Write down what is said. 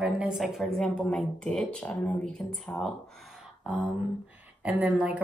Redness, like for example, my ditch, I don't know if you can tell. And then like